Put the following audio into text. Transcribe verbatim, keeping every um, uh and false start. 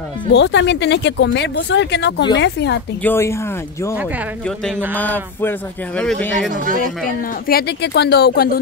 Vos también tenés que comer, vos sos el que no come, fíjate. Yo, hija, yo, yo tengo más fuerza que a ver quién. No, es que no. Fíjate que cuando, cuando